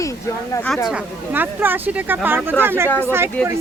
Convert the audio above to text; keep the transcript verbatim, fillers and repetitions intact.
আচ্ছা, মাত্র আশি টাকা পার গজে। আমরা একটা সাইড করে।